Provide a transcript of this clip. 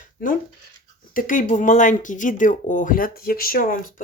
Ну, такий був маленький відеоогляд. Якщо вам